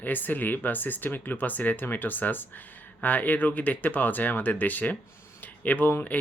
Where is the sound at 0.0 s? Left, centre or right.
Left.